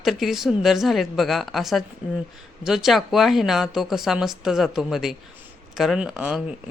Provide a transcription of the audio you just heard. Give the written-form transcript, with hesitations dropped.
तर किती सुंदर झालेत बघा. असा जो चाकू आहे ना तो कसा मस्त जातो मध्ये, कारण.